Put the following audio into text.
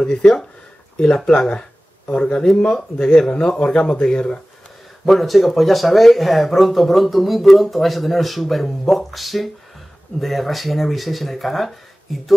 Perdición y las plagas. Organismos de guerra, no orgasmos de guerra. Bueno, chicos, pues ya sabéis, pronto, pronto, muy pronto vais a tener el super unboxing de Resident Evil 6 en el canal. Y todo.